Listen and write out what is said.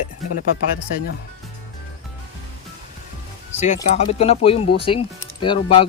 Hindi ko napapakita sa inyo. So yan, kakabit ko na po yung bushing. Pero bago